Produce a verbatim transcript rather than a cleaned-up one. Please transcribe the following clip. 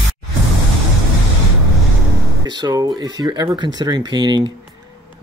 So if you're ever considering painting,